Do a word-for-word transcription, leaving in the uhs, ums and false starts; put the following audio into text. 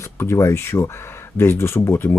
Сподіваюся, що десь до суботи ми.